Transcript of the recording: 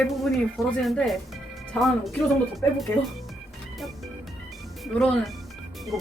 부분이 벌어지는데 자, 한 5kg 정도 더 빼볼게요. 이런 이거.